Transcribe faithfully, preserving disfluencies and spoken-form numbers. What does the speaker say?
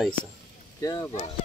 ऐसा। क्या बात।